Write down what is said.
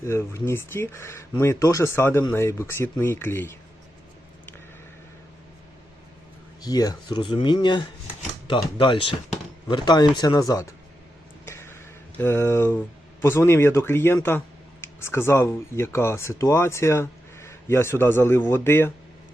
В гнізді ми теж садимо на епоксидний клей. Є зрозуміння. Так, далі. Вертаємося назад. Позвонив я до клієнта, сказав, яка ситуація. Я сюди залив води.